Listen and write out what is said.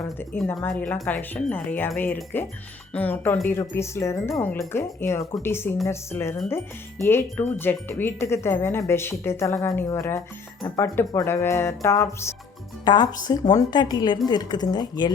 இந்த மாதிரியெல்லாம் கலெக்ஷன் நிறையாவே இருக்குது. 20 ருபீஸ்லேருந்து உங்களுக்கு குட்டி இன்னர்ஸ்லேருந்து A to Z வீட்டுக்கு தேவையான பெட்ஷீட்டு, தலகாணி உறை, பட்டு புடவை, டாப்ஸு 130லேருந்து இருக்குதுங்க.